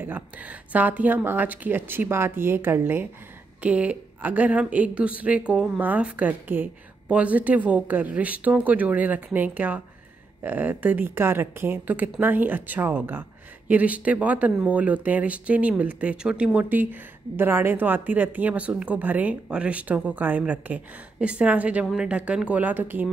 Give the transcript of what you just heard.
साथ ही हम आज की अच्छी बात ये कर लें कि अगर हम एक दूसरे को माफ़ करके पॉजिटिव होकर रिश्तों को जोड़े रखने का तरीका रखें तो कितना ही अच्छा होगा। ये रिश्ते बहुत अनमोल होते हैं, रिश्ते नहीं मिलते, छोटी मोटी दरारें तो आती रहती हैं, बस उनको भरें और रिश्तों को कायम रखें। इस तरह से जब हमने ढक्कन खोला तो कीमे।